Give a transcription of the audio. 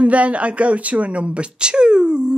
And then I go to a number 2.